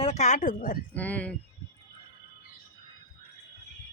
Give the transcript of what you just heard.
காட்டுது பாரு. ம்.